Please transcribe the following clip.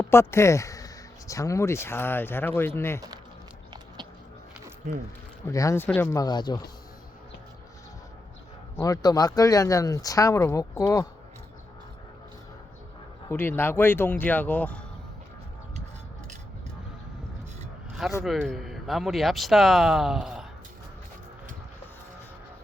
텃밭에 작물이 잘 자라고 있네. 우리 한솔이 엄마가 아주 오늘 또 막걸리 한 잔 참으로 먹고 우리 나고이 동지하고 하루를 마무리합시다.